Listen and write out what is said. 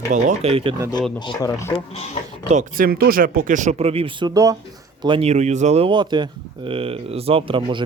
Балакають одне до одного хорошо. Так, цим теж поки що провів сюди. Планую заливати. Завтра, може.